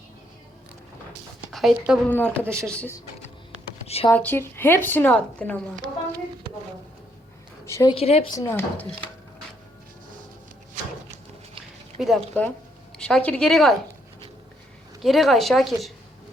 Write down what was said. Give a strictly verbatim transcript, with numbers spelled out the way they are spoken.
Kayıtta bulun arkadaşlar siz. Şakir hepsini attın ama. Babam hepsi baba. Şakir hepsini attı. Bir dakika. Şakir geri kay. Geri kay Şakir.